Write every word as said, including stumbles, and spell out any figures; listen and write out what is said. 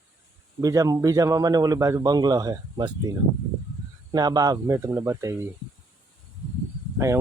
બીજા બીજા મામાને ઓલી બાજુ બંગલો છે મસ્તીનો. ને આ બાગ મેં તમને બતાવી. અહીંયા.